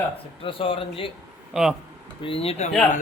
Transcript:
Citrus orange പിഴിഞ്ഞിട്ട്.